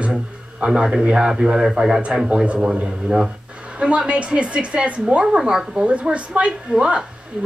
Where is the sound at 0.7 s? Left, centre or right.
Centre.